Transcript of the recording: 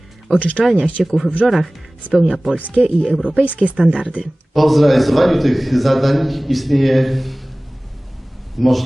Oczyszczalnia ścieków w Żorach spełnia polskie i europejskie standardy. Po zrealizowaniu tych zadań istnieje możliwość.